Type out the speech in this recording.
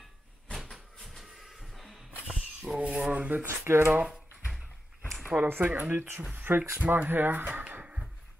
So let's get up. But I think I need to fix my hair.